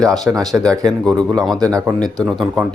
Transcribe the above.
আসেন, এসে দেখেন গরুগুলো আমাদের এখন নিত্য নতুন।